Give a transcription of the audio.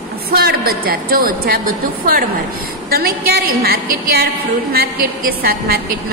ફળ બજાર, જો જ્યાં બધું ફળ મળે. તમે ક્યારેય market yard, fruit market કે શાક માર્કેટમાં